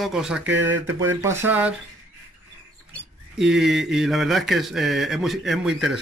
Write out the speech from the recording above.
Cosas que te pueden pasar. Y la verdad es que es muy interesante.